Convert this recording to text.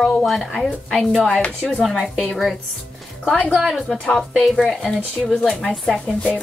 One, I know she was one of my favorites. Clyde Glide was my top favorite, and then she was like my second favorite.